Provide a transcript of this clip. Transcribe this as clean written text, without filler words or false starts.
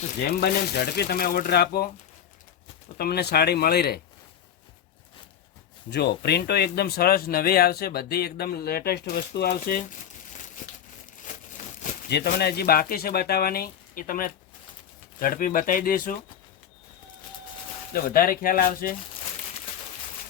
તો જેમ બને એમ ઝડપી તમે ઓર્ડર આપો તો તમને સાડી મળી રહે. જો, પ્રિન્ટો એકદમ સરસ નવી આવશે, બધી એકદમ લેટેસ્ટ વસ્તુ આવશે. જે તમને હજી બાકી છે બતાવવાની, એ તમને ઝડપી બતાવી દઈશું એટલે વધારે ખ્યાલ આવશે.